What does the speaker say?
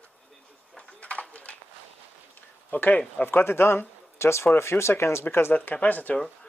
Okay, I've got it done just for a few seconds because that capacitor